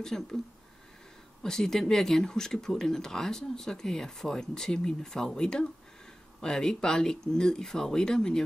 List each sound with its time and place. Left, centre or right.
0.0 s speech: centre
1.4 s speech: centre